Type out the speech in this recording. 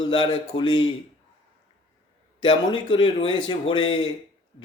দ্বার খুলি তেমনই করে রয়েছে ভরে।